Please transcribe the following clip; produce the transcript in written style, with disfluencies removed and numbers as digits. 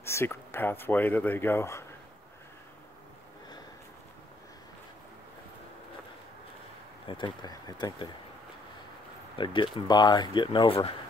Secret pathway that they go. They think they're getting by, getting over.